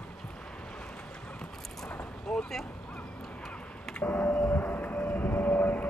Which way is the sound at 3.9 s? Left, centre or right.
Left.